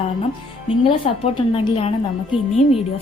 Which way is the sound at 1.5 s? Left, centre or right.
Centre.